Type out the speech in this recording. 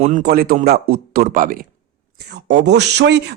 Phone কলে তোমরা উত্তর পাবে। অবশ্যই।